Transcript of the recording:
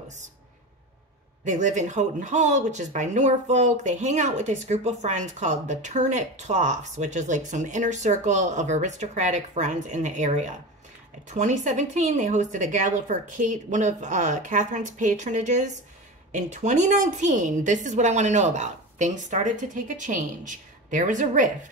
They live in Houghton Hall, which is by Norfolk. They hang out with this group of friends called the Turnip Toffs, which is like some inner circle of aristocratic friends in the area. In 2017, they hosted a gala for Kate, one of Catherine's patronages. In 2019, this is what I want to know about. Things started to take a change. There was a rift.